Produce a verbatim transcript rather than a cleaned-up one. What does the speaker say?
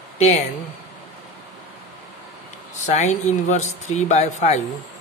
Tan sine inverse three by five.